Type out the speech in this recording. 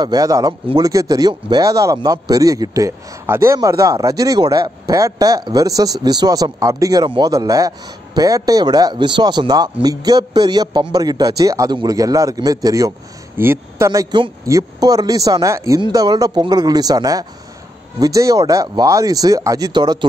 வேதாளம் உங்களுக்கே தெரியும், வேதாளம் தான் பெரிய ஹிட்டு. அதே மாதிரி தான் ரஜினி கூட பேட்டை வெர்சஸ் விஸ்வாசம் அப்படிங்கிற மோதல்ல பேட்டையை விட விஸ்வாசம் தான் மிகப்பெரிய பம்பர் ஹிட்டாச்சு. அது உங்களுக்கு எல்லாருக்குமே தெரியும். இத்தனைக்கும் இப்போ ரிலீஸ் ஆன இந்த வருட பொங்கலுக்கு ரிலீஸ் ஆன விஜயோட வாரிசு அஜித்தோட.